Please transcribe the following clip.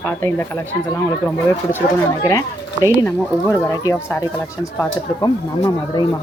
பார்த்த இந்த கலெக்ஷன்ஸ் எல்லாம் உங்களுக்கு ரொம்பவே பிடிச்சிருக்கும்னு நினைக்கிறேன். டெய்லி நம்ம ஒவ்வொரு variety of saree collections பார்த்துட்ருக்கோம். நம்ம மதுரை.